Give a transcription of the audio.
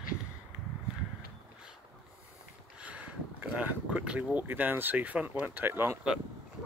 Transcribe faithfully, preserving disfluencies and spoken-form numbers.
Gonna quickly walk you down the seafront, won't take long. Look.